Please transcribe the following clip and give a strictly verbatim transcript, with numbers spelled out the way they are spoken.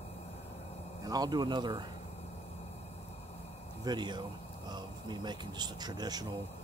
And I'll do another video of me making just a traditional.